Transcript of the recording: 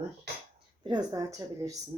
Biraz daha açabilirsin.